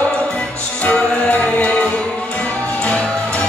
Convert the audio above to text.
Strange.